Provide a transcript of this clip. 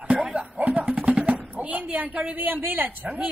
Indian Caribbean Village.